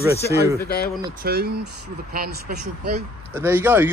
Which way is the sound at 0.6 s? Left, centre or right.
Left.